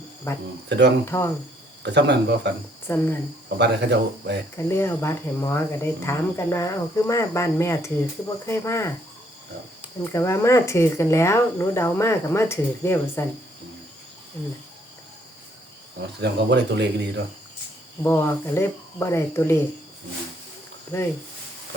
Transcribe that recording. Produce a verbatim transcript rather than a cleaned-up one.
บัตร อืมแสดง ทอง ก็ซ้ำนั่นบ่ฝัน ส่ำนั้น เอาบัตรให้เขาเจ้าไป ก็เลยเอาบัตรให้หมอก็ได้ถามกันว่าเอาคือมาบ้านแม่ถือคือบ่เคยมา ครับ มันก็ว่ามาถือกันแล้วหนูเดามาก็มาถือเด้ว่าซั่นนั่นน่ะ อ๋อแสดงว่าบ่ได้ตัวเลขดีเนาะ บ่ก็เลยบ่ได้ตัวเลข อืม เลย